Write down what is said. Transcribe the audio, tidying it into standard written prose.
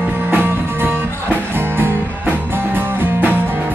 (no speech)